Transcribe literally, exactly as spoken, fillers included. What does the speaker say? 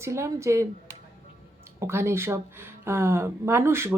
ছিলাম যে ওখানে সব মানুষ।